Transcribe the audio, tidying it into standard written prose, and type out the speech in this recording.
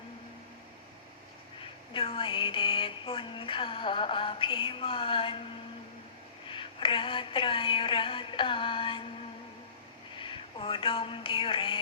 ด้วยเดชบุญข้าอภิวัน พระไตรรัตน์อัน อุดมดิเร